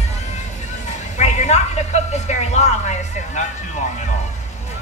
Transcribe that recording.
Right, you're not going to cook this very long, I assume. Not too long at all.